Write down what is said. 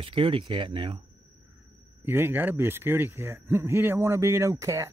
Scaredy cat now. You ain't got to be a scaredy cat. He didn't want to be no cat.